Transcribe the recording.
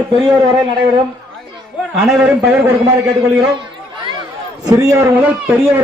பெரியோர் வரை நடைபெறும். அனைவரும் பெயர் கொடுக்குமாறு கேட்டுக்கொள்கிறோம். சிறியவர் முதல் பெரியவர்.